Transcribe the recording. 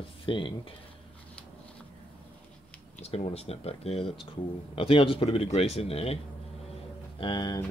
I think it's going to want to snap back there. That's cool. I think I'll just put a bit of grease in there and